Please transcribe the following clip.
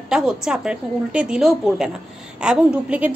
হচ্ছে আপনার উল্টে দিলেও পড়বে না এবং ডুপ্লিকেট।